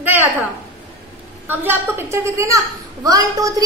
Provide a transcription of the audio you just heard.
गया था। अब जो आपको पिक्चर दिख रही है ना, 1 2 3।